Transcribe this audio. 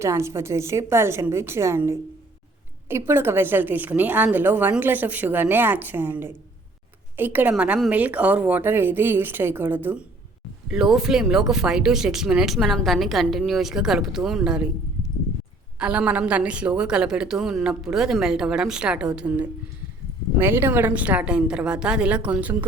Transfer చేసి pulse and beat చేయండి. ఇప్పుడు ఒక వెసల్ తీసుకుని అందులో 1 గ్లాస్ ఆఫ్ షుగర్ని యాడ్ చేయండి. ఇక్కడ మనం milk are water ఏది యూజ్ చేయకూడదు. లో ఫ్లేమ్లో ఒక 5 to 6 minutes మనం దాన్ని కంటిన్యూస్గా కలుపుతూ ఉండాలి. అలా మనం దాన్ని స్లోగా కలపెడుతూ ఉన్నప్పుడు అది మెల్ట్ అవ్వడం స్టార్ట్ అవుతుంది. మెల్ట్ అవ్వడం స్టార్ట్ అయిన తర్వాత అది ఇలా కొంచెం.